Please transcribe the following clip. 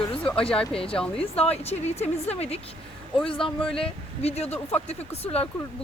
Ve acayip heyecanlıyız. Daha içeriği temizlemedik. O yüzden böyle videoda ufak tefek kusurlar.